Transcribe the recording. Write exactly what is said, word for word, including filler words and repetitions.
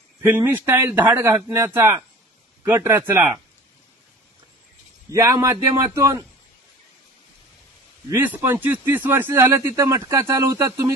फिल्मी स्टाईल धाड घालण्याचा कट रचला. या माध्यमातून वीस, पंचवीस, तीस वर्ष झालं तिथं मटका चालू होता. तुम्ही.